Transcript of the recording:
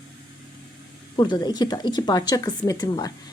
Burada da iki parça kısmetim var.